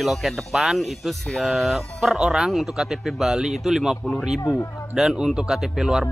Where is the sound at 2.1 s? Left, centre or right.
Centre.